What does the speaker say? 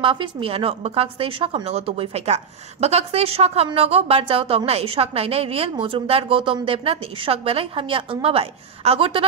Mafiz Miano bwkhakse sakhamnogo tubui phaika. Bwkhakse sakhamnogo barjao tongnai saknainai Real Mojumdar Gautam Debnath ni sak belai hamya wngma bai Agartala.